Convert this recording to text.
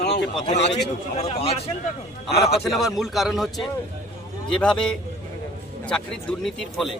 পথে নেমেছি। আমরা পথে নামার মূল কারণ হচ্ছে যেভাবে চাকরির দুর্নীতির ফলে।